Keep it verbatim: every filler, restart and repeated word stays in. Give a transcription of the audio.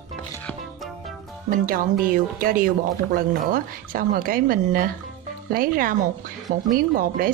Mình trộn đều cho đều bột một lần nữa, xong rồi cái mình lấy ra một một miếng bột để.